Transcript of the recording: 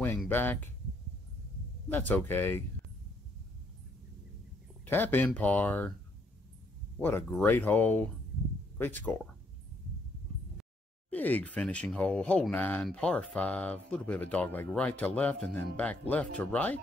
Wing back. That's okay. Tap in par. What a great hole. Great score. Big finishing hole, hole 9, par 5. A little bit of a dogleg right to left and then back left to right.